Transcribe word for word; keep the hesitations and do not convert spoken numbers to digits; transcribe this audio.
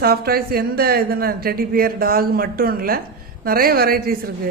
Soft toys எந்த இதுன்னு teddy bear, talk மட்டும் இல்லை, நிறைய வெரைட்டிஸ் இருக்குது.